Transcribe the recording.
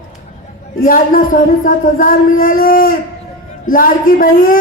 यांना 7,500 मिळाले. लाडकी बहीण.